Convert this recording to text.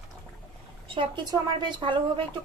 সব কিছু আমার বেশ ভালোভাবে একটু